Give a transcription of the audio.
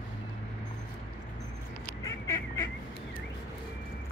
(no speech)